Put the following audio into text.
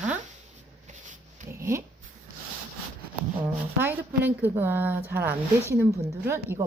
네. 사이드 플랭크가 잘 안 되시는 분들은 이거.